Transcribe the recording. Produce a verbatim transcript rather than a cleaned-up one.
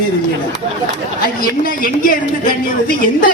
தெரியல. அது என்ன, எங்க இருந்து தண்ணி வருது, எந்த?